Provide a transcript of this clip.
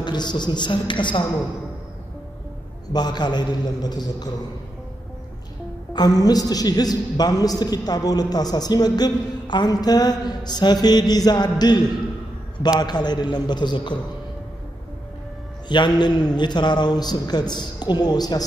ክርስቶስን ሰርቀህ ሳመው፣ በአካል አይደለም በተዘክሮ። 5,000 ሕዝብ በአምስት ቂጣ በሁለት ዓሣ ሲመግብ አንተ ሰፌድ ይዘህ አድል፣ በአካል አይደለም በተዘክሮ። ያንን የተራራውን ስብከት ቆሞ።